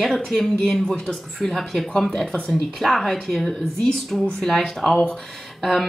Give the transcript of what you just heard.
Themen gehen, wo ich das Gefühl habe, hier kommt etwas in die Klarheit, hier siehst du vielleicht auch,